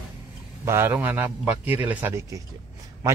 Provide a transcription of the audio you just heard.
Baru ngana bakiri le sadiki.